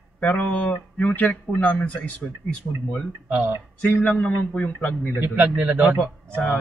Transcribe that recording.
Pero yung check po namin sa Eastwood Mall, Oo. same lang naman po yung plug nila doon. Yung plug nila doon. Opo, sa